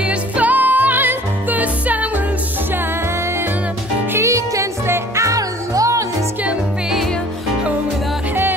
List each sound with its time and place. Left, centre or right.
0.0 s music: centre
4.1 s music: right